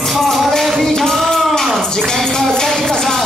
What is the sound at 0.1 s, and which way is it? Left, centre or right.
Music, centre.